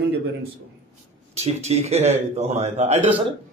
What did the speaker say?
उनके पेरेंट्स को। ठीक, ठीक है, ये तो होना ही था। Address sir?